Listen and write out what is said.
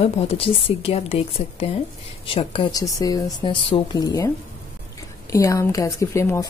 बहुत अच्छे से सिक गया, आप देख सकते हैं शक्कर अच्छे से उसने सोख ली है। यहाँ हम गैस की फ्लेम ऑफ।